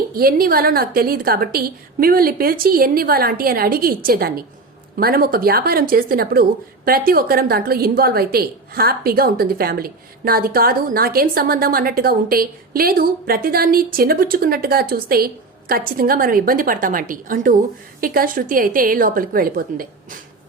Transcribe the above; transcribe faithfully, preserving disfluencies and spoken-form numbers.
ఎన్ని ఇవ్వాలో నాకు తెలియదు కాబట్టి మిమ్మల్ని పిలిచి ఎన్ని ఇవ్వాలంటే అని అడిగి ఇచ్చేదాన్ని. మనం ఒక వ్యాపారం చేస్తున్నప్పుడు ప్రతి ఒక్కరం దాంట్లో ఇన్వాల్వ్ అయితే హ్యాపీగా ఉంటుంది ఫ్యామిలీ. నాది కాదు, నాకేం సంబంధం అన్నట్టుగా ఉంటే, లేదు ప్రతిదాన్ని చిన్నబుచ్చుకున్నట్టుగా చూస్తే ఖచ్చితంగా మనం ఇబ్బంది పడతామంటీ అంటూ ఇక శృతి అయితే లోపలికి వెళ్ళిపోతుంది.